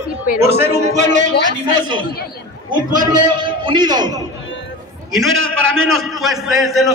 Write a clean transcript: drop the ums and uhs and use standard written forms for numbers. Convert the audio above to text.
Por ser un pueblo animoso, un pueblo unido. Y no era para menos, pues desde los